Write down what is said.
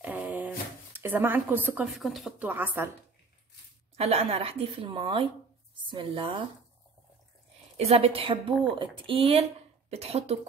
إذا ما عندكم سكر فيكم تحطوا عسل. هلا أنا رح أضيف المي، بسم الله. إذا بتحبوه تقيل بتحطوا.